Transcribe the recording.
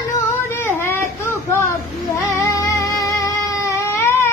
नूर है तू खाक है।